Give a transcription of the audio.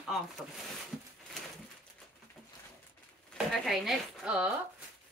Awesome. Okay, next up.